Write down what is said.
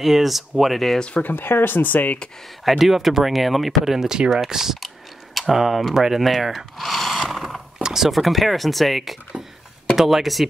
Is what it is. For comparison's sake, I do have to bring in, let me put in the T-Rex right in there. So for comparison's sake, the legacy